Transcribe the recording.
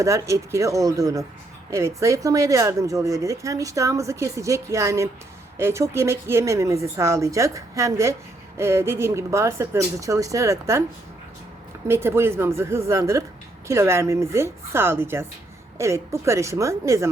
Kadar etkili olduğunu. Evet, zayıflamaya da yardımcı oluyor dedik. Hem iştahımızı kesecek, yani çok yemek yemememizi sağlayacak. Hem de dediğim gibi bağırsaklarımızı çalıştıraraktan metabolizmamızı hızlandırıp kilo vermemizi sağlayacağız. Evet, bu karışımı ne zaman